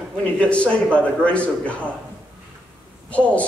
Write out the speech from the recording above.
When you get saved by the grace of God. Paul